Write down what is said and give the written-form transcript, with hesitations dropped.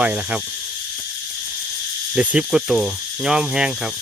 อยแล้วครับ ได้10กว่าตัวย่อมแห้งครับ